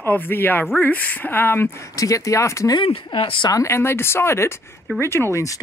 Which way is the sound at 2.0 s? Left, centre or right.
Left.